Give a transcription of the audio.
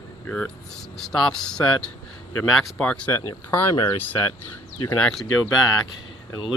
Your stop set, your max spark set, and your primary set, you can actually go back and